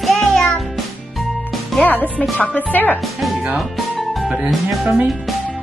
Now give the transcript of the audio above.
Syrup. Yeah, this is my chocolate syrup. There you go. Put it in here for me.